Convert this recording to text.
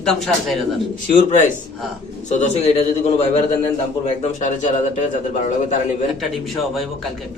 একদম 4,500। Sure price? হ্যাঁ। So দর্শক, এটা যদি কোনো ভাই নেন, দাম পড়বে একদম 4,500 টাকা। যাদের ভালো লাগবে তারা নেবেন। একটা ডিম সহ পাইবো কালকে।